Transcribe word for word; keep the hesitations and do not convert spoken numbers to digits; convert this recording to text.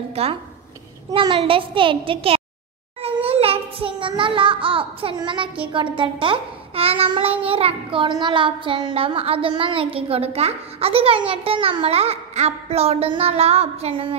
കൊടുക്കാം. നമ്മളുടെ സ്റ്റേറ്റ് ഇനി ലെഫ്റ്റ് എന്നുള്ള ഓപ്ഷൻ നക്കി കൊടുത്തിട്ട് നമ്മളിനി റെക്കോർഡ് എന്നുള്ള ഓപ്ഷൻ ഉണ്ടാവും, അതുമ്മ നക്കി കൊടുക്കാം. അത് കഴിഞ്ഞിട്ട് നമ്മൾ അപ്ലോഡ് എന്നുള്ള ഓപ്ഷൻ.